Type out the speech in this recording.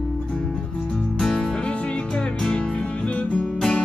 Her misery carried through the.